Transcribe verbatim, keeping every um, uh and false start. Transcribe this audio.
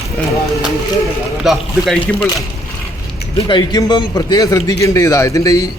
ഇതാ ഇത് കഴിക്കുമ്പോൾ ഇത് കഴിക്കുമ്പം പ്രത്യേകം ശ്രദ്ധിക്കേണ്ട ഇതാ ഇതിന്റെ ഈ.